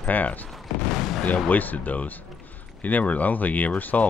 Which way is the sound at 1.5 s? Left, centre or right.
Left.